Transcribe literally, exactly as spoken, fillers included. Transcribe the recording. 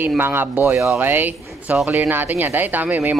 Mga boy, okay? So, clear natin yan. Dahil tama, may